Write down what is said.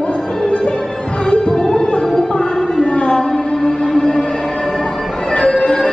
聲聲睇到有班人。